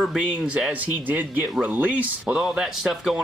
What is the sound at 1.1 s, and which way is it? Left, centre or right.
Speech, right.